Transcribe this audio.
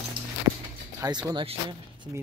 High school next year.